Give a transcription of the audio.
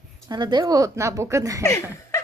Ela deu outro na boca dela.